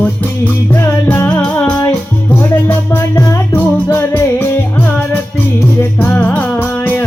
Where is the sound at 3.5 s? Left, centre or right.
Left.